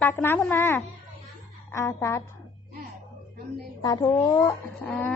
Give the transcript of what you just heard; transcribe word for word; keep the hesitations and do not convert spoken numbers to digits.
ตักน้ำขึ้นมา อาสา สาธุอ่า